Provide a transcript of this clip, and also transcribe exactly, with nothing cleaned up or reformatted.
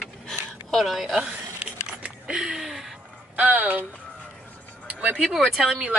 Hold on, y'all. Um, when people were telling me, like,